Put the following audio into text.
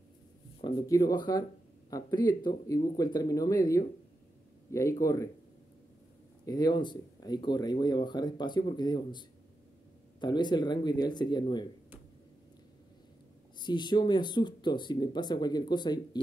Cuando quiero bajar, aprieto y busco el término medio y ahí corre. Es de 11, ahí corre, ahí voy a bajar despacio porque es de 11. Tal vez el rango ideal sería 9. Si yo me asusto, si me pasa cualquier cosa y